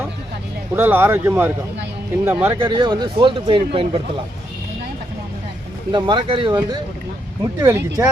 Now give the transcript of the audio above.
உடல் ஆரோக்கியமாக இருக்கும். இந்த மரக்கறியை வந்து சோல்டு பெயினுக்கு பயன்படுத்தலாம். இந்த மரக்கறியை வந்து முட்டி வலிக்கு.